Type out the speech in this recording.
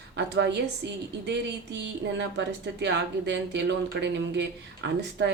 ಅಥವಾ ಎಸ್, ಇದೇ ರೀತಿ ನನ್ನ ಪರಿಸ್ಥಿತಿ ಆಗಿದೆ ಅಂತ ಎಲ್ಲೋ ಒಂದು ಕಡೆ ನಿಮಗೆ ಅನಿಸ್ತಾ.